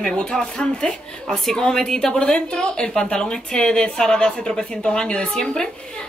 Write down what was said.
Me gusta bastante, así como metida por dentro, el pantalón este de Zara de hace tropecientos años de siempre.